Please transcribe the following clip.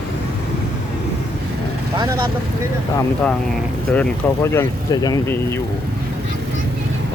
ตามทางเดินเขาก็ยังมีอยู่